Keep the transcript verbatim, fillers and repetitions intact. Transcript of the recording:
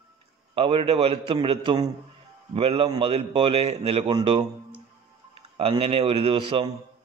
അവരുടെ വലത്തും ഇടത്തും വെള്ളം മതിൽ പോലെ നിലകൊണ്ടു. അങ്ങനെ ഒരു ദിവസം.